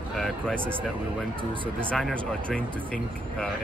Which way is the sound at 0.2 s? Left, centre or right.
Centre.